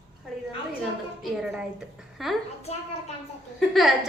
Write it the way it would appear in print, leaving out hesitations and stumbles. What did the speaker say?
ಇದೊಂದು ಇದೊಂದು ಎರಡಾಯ್ತು. ಹಾಂ.